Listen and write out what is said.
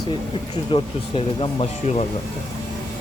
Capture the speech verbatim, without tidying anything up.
üç yüz dört yüz T L'den başlıyorlar zaten.